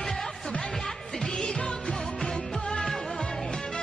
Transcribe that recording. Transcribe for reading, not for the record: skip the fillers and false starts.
Sur 24, c'est vivant Coco Boy.